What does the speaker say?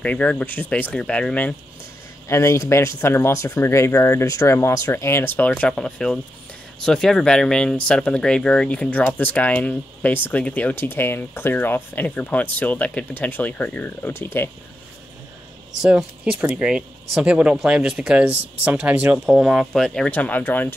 Graveyard, which is basically your Batteryman. And then you can banish the Thunder monster from your graveyard to destroy a monster and a spell or trap on the field. So if you have your Batteryman set up in the graveyard, you can drop this guy and basically get the OTK and clear it off. And if your opponent's sealed, that could potentially hurt your OTK. So he's pretty great. Some people don't play him just because sometimes you don't pull him off, but every time I've drawn into